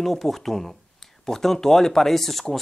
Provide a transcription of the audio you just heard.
Inoportuno. Portanto, olhe para esses